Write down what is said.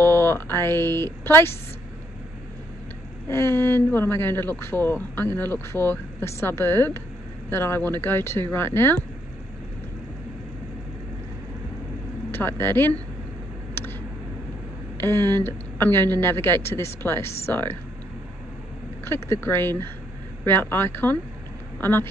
A place, and what am I going to look for? I'm going to look for the suburb that I want to go to right now. Type that in, and I'm going to navigate to this place. So click the green route icon. I'm up